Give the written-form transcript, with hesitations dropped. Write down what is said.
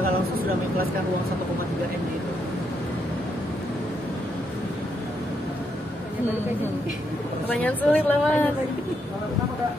Langsung sudah mengikhlaskan uang 1,3 M itu. Pertanyaan sulit lah, Mas.